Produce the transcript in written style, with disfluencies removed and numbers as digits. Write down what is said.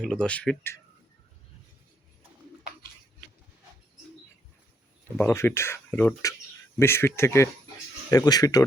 হলো 10 fit, 12 feet road, 20 fit থেকে 21 fit road.